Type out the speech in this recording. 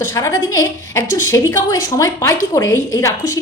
সারাটা দিনে একজন সেবিকা হয়ে সময় পায় কি করে এই রাক্ষসী?